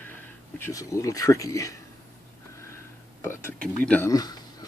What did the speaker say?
which is a little tricky, but it can be done.